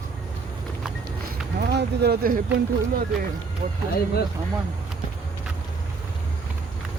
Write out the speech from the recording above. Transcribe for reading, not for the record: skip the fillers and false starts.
हा, ते जरा ते हे पण ठेवलं ते आहे बघ. सामान.